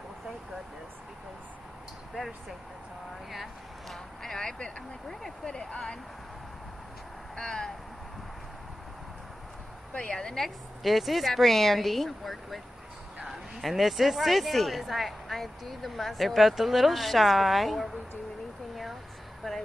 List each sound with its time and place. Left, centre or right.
3.9 s a sound: centre
5.5 s speech: centre
7.3 s speech: centre
10.1 s speech: centre
10.4 s speech: centre
19.4 s speech: centre